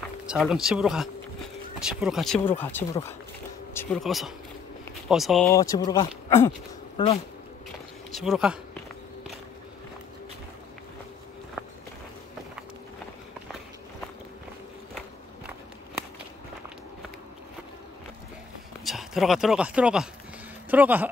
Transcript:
자, 얼른 집으로 가. 집으로 가, 집으로 가, 집으로 가. 집으로 가, 어서. 어서 집으로 가. 얼른 집으로 가. 자, 들어가, 들어가, 들어가, 들어가.